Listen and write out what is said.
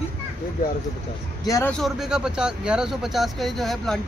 ये 1150। 1100 रुपये का, 1150 का ये जो है प्लांटर।